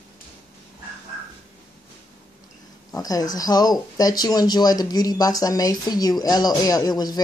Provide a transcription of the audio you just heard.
Okay, so hope that you enjoyed the beauty box I made for you. LOL. It was very